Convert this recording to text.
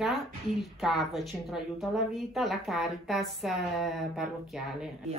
Il CAV, Centro Aiuto alla Vita, la Caritas parrocchiale.